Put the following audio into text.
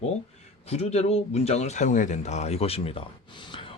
구조대로 문장을 사용해야 된다 이것입니다.